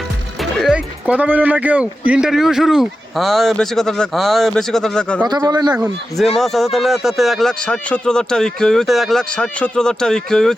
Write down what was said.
এই কথা বলো না কেউ, ইন্টারভিউ শুরু। হ্যাঁ, বেশি কথা, হ্যাঁ, বেশি কথা। কথা বলেন এখন। যে মাছ আছে তাহলে তাতে 1,60,70,000 টাকা বিক্রি হইবে, 1,60,70,000 টাকা বিক্রি হইবে।